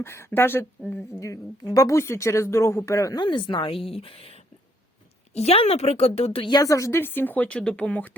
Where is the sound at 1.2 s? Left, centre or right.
Left.